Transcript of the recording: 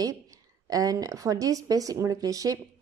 And for this basic molecular shape,